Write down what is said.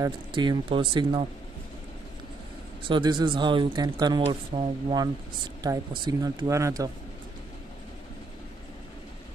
The impulse signal. So this is how you can convert from one type of signal to another.